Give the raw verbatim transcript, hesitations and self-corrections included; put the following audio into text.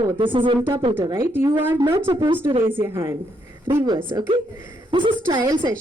This is ulta pulta, right? You are not supposed to raise your hand. Reverse, okay? This is trial session.